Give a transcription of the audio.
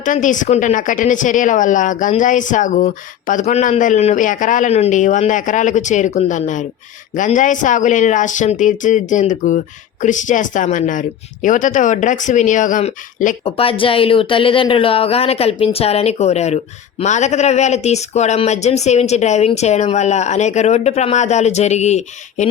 ప్రభుత్వం తీసుకుంటున్న కఠిన చర్యల వల్ల గంజాయి సాగు 1100 ఎకరాల నుండి 100 ఎకరాలకు చేరుకుందన్నారు. గంజాయి సాగు లేని రాష్ట్రం తీర్చిదిద్దేందుకు కృషి చేస్తామన్నారు. యువతతో డ్రగ్స్ వినియోగం ఉపాధ్యాయులు, తల్లిదండ్రులు అవగాహన కల్పించాలని కోరారు. మాదక ద్రవ్యాలు తీసుకోవడం, మద్యం సేవించి డ్రైవింగ్ చేయడం వల్ల అనేక రోడ్డు ప్రమాదాలు జరిగి.